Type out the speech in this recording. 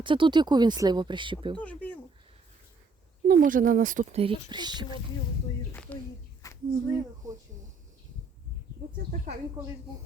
Це тут яку він сливу прищепив? Тож білу. Ну, може, на наступний рік Тож прищепить. хочемо білу, тої сливи хочемо. Бо це така, він колись був.